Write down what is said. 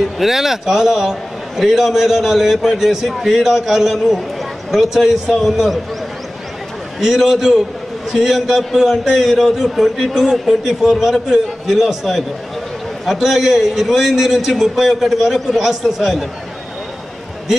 చాలా క్రీడా మైదానాలు ఏర్పాటు చేసి క్రీడాకారులను ప్రోత్సహిస్తూ ఉన్నారు. ఈరోజు సీఎం కప్ అంటే ఈరోజు 22, 24 వరకు జిల్లా స్థాయిలో, అట్లాగే 28 నుంచి 31 వరకు రాష్ట్ర స్థాయిలో.